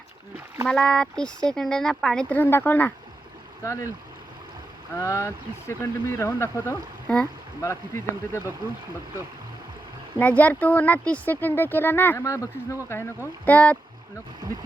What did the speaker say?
मला 30 सेकंद ना पाण्यात राहून दाखव ना. चालेल, 30 सेकंद मी राहून दाखवतो. हा. मला किती जमते ते बघतो. ना जर तू ना 30 सेकंद केलं ना नाही, मला बक्षीस नको, काही नको. तर नको, मी.